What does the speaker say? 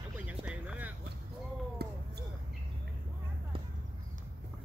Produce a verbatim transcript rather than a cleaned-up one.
Chuẩn bị nhận tiền nữa.